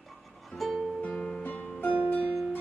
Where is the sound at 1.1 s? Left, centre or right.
Centre.